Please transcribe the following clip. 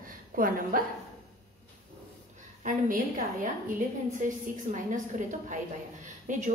क्वा number. And mail का आया 11 से 6 माइनस करें तो 5 आया। मैं जो।